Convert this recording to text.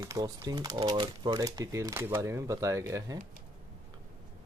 Costing और product detail के बारे में बताया गया है।